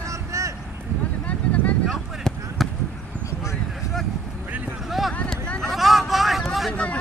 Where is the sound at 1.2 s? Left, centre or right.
Left.